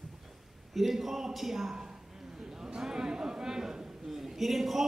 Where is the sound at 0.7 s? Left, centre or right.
Centre.